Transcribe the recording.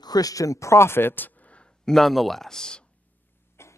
Christian prophet nonetheless.